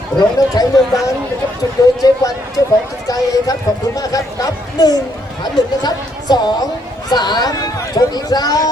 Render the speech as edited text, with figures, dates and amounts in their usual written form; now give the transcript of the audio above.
โรงน้ำแข็งเมืองบางนะครับจุดโดยเจ๊วันเจ้าของกิจการเองครับขอบคุณมากครับนับ1หา1นะครับ2 3โชคดีครั